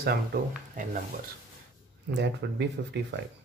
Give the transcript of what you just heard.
Sum to n numbers. That would be 55.